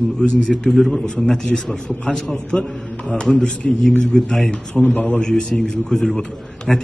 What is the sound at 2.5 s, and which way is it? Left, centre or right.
Speech, centre.